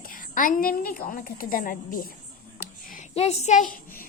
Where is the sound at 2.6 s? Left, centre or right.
Left.